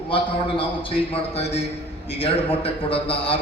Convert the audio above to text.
ವಾತಾವರಣ ನಾವು ಚೇಂಜ್ ಮಾಡ್ತಾ ಇದೀವಿ. ಈಗ ಎರಡು ಮೊಟ್ಟೆ ಕೊಡೋದನ್ನ ಆರು.